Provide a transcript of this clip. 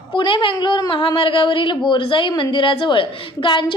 पुणे बेंगलोर महामार्गावरील बोरजाई मंदिराजवळ गांजा.